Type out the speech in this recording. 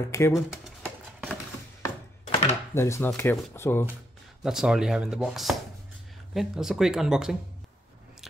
Cable? No, there is no cable. So that's all you have in the box. Okay, that's a quick unboxing.